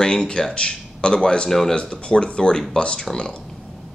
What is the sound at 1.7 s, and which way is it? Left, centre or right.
Speech, left.